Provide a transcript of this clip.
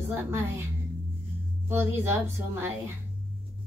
Let my pull these up so my